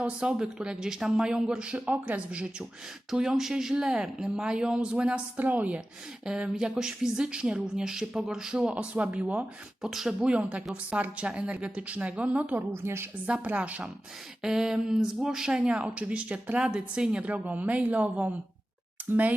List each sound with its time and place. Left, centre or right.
0.0 s speech: centre
3.1 s speech: centre
5.4 s speech: right
6.2 s speech: centre
9.8 s speech: centre
10.2 s speech: centre
12.7 s a woman's voice: right
13.2 s speech: centre
14.4 s speech: centre
17.4 s speech: right